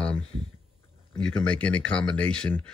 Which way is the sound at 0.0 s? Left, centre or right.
Centre.